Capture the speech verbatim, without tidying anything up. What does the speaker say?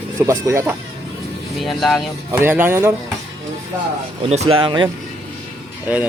Subas ko yata. Amihan lang yun. Amihan lang yun, Nor. Unos lang ngayon. Ayan.